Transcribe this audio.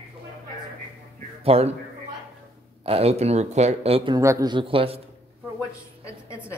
Pardon? For what? Open records request. For which incident?